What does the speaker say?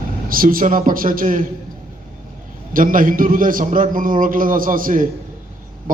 शिवसेना पक्षाचे, ज्यांना हिंदू हृदय सम्राट म्हणून ओळखलं जात असे.